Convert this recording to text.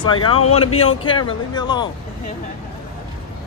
Like, I don't want to be on camera. Leave me alone.